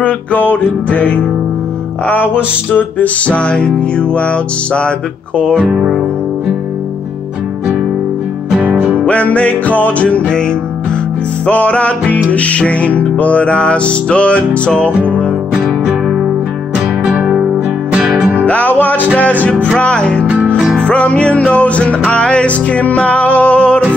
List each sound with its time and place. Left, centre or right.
0.0 s music: left
2.0 s music: left
3.3 s music: left
5.4 s speech: centre
5.7 s music: centre
9.0 s music: left
11.4 s music: left
14.9 s music: right
18.4 s music: left